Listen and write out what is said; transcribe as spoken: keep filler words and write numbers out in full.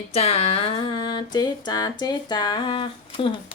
จ๋าเจ๊จ๋าเจ๊จ๋า